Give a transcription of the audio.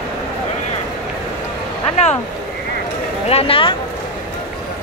Ano? Wala na?